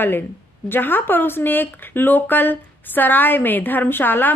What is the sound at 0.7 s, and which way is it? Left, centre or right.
Speech, left.